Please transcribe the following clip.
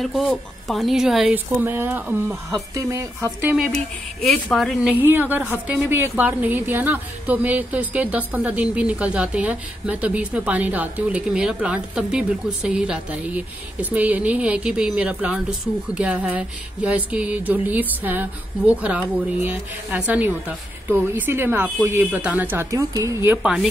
मेरे को पानी जो है इसको मैं हफ्ते में भी एक बार नहीं, अगर हफ्ते में भी एक बार नहीं दिया ना तो मेरे तो इसके 10-15 दिन भी निकल जाते हैं। मैं तभी इसमें पानी डालती हूँ, लेकिन मेरा प्लांट तब भी बिल्कुल सही रहता है। ये इसमें ये नहीं है कि भाई मेरा प्लांट सूख गया है या इसकी जो लीव्स हैं वो ख़राब हो रही हैं, ऐसा नहीं होता। तो इसीलिए मैं आपको ये बताना चाहती हूँ कि ये पानी।